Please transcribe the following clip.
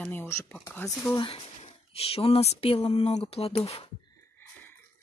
Я уже показывала. Еще наспело много плодов.